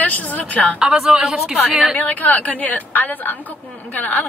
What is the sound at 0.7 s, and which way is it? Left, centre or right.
Speech, centre.